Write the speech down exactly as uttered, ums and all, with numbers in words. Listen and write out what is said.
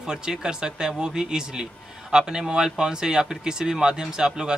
Offer check कर सकते हैं, वो भी ईजिली अपने मोबाइल फ़ोन से या फिर किसी भी माध्यम से आप लोग।